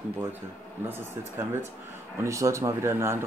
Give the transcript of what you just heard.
Beutel. Und das ist jetzt kein Witz. Und ich sollte mal wieder eine andere